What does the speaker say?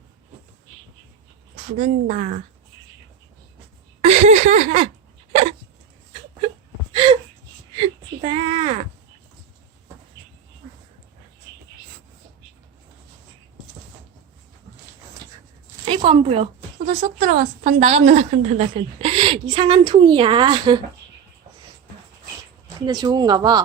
구른다. 수다야. 아이고, 안 보여. 수다 쏙 들어갔어. 반 나간다, 나간다, 나간다. 이상한 통이야. 근데 좋은가 봐.